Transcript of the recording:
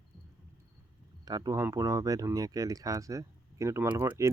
তাতো সম্পূৰ্ণভাৱে ধুনীয়াকৈ লিখা আছে। কিন্তু তোমালোকৰ এই।